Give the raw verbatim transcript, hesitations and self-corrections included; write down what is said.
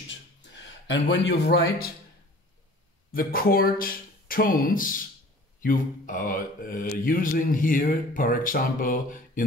And when you write the chord tones you are uh, using here, for example, in